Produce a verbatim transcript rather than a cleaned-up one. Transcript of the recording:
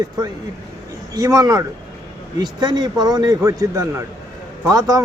ఇవ్వమన్నాడు. ఇస్తే నీ పొలం నీకు వచ్చింది అన్నాడు. తాత.